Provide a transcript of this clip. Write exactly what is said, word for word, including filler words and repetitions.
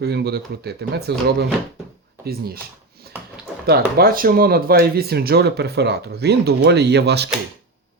Він буде крутити. Ми це зробимо пізніше. Так, бачимо на два і вісім джоуля перфоратор. Він доволі є важкий.